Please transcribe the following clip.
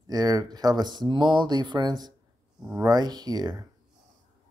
There have a small difference right here.